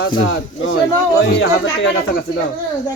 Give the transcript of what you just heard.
7, 8, 9, ওই 1000 টাকার কাছাকাছি নাও।